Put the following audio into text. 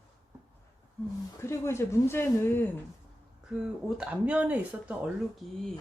그리고 이제 문제는 그 옷 앞면에 있었던 얼룩이